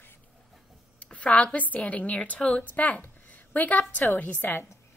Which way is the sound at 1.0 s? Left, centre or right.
Left.